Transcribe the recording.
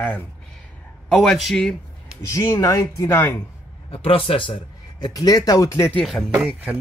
أول شيء G99 processor 33، خليك.